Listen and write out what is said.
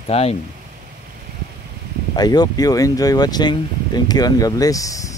Time. I hope you enjoy watching. Thank you and God bless.